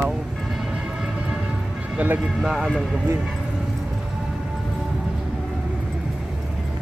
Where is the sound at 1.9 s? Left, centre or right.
Right.